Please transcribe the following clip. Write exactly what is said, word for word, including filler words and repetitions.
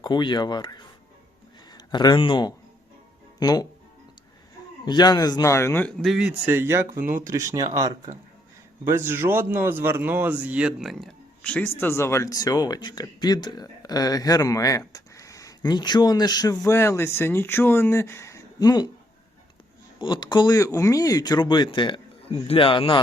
Яку я варив. Рено. Ну, я не знаю. Ну, дивіться, як внутрішня арка. Без жодного зварного з'єднання. Чиста завальцьовочка, під е, гермет. Нічого не шевелиться, нічого не. Ну, от коли вміють робити для нас.